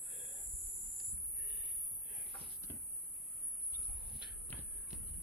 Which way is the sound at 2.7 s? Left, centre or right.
Left.